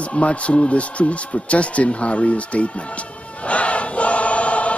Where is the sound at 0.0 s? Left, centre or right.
Left.